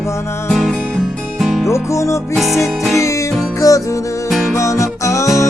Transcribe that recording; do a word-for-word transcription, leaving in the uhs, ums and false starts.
Bana. Dokunup hissettiğim kadını bana.